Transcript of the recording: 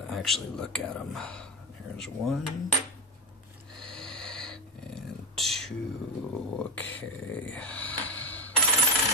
Actually look at them. There's one and two. Okay.